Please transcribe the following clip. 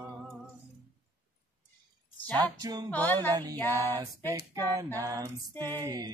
Shakchung bolanias pekanamste.